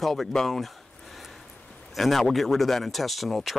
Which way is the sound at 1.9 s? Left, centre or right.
Centre.